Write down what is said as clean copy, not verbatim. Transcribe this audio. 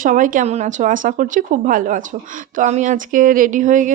সবাই কেমন আছো? আশা করছি খুব ভালো আছো। তো আমি আজকে রেডি হয়ে।